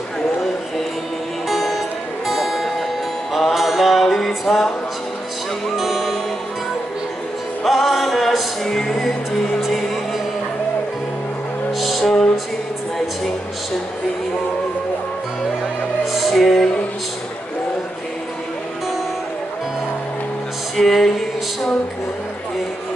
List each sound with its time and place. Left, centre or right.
1.5 s music: centre
5.8 s music: centre
7.6 s music: centre
8.6 s music: centre
12.0 s music: centre
16.3 s music: centre
20.7 s music: centre